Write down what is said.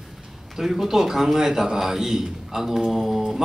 ということを考えた場合、